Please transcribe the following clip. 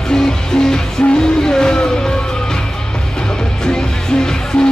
Addicted to you. I'm addicted to.